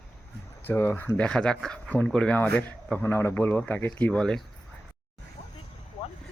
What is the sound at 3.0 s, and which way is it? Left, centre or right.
A man's voice, left.